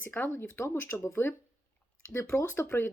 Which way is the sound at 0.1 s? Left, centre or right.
Left.